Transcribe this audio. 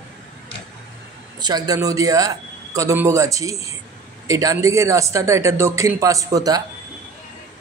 চাকদা নদিয়া কদম্বগাছি। এই ডান দিকের রাস্তাটা এটা দক্ষিণ পাঁচপোতা।